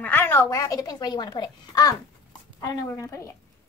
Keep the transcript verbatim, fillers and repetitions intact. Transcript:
I don't know where, it depends where you want to put it. Um, I don't know where we're gonna put it yet.